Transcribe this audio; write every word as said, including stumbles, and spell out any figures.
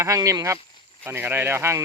ห้างนิ่มครับ ตอนนี้ก็ได้แล้วห้าง